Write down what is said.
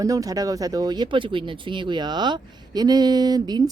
원동 자라고사도 예뻐지고 있는 중이고요. 얘는.